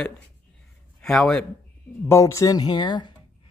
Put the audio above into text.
How it bolts in here.